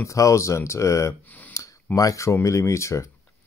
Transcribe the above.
1000 micromillimeter.